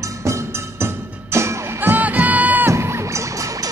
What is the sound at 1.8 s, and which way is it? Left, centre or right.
Music, right.